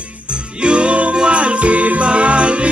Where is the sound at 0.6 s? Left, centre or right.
Right.